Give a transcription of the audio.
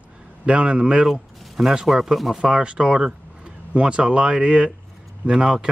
down in the middle, and that's where I put my fire starter. Once I light it, then I'll